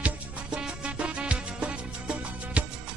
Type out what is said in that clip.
(no speech)